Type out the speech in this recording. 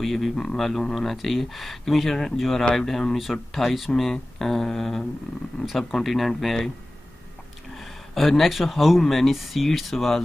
ये भी मालूम होना चाहिए। कमीशन जो अराइव्ड है 1928 में सब कॉन्टिनेंट में आई। Next, how many seats was